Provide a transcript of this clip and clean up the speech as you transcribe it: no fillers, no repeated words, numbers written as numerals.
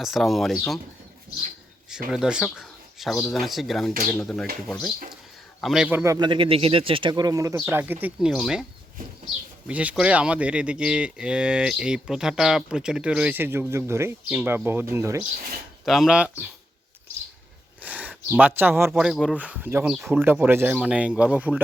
আসসালামু আলাইকুম সুপ্রিয় দর্শক, স্বাগত জানাচ্ছি গ্রামীণ টকের নতুন একটি পর্বে। আমরা এই পর্বে আপনাদেরকে দেখিয়ে দেওয়ার চেষ্টা করব মূলত প্রাকৃতিক নিয়মে, বিশেষ করে আমাদের এদিকে এই প্রথাটা প্রচলিত রয়েছে যুগ যুগ ধরে কিংবা বহুদিন ধরে। তো আমরা বাচ্চা হওয়ার পরে গরুর যখন ফুলটা পড়ে যায়, মানে গর্ভফুলটা।